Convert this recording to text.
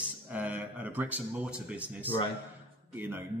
At a bricks and mortar business, Right. You know,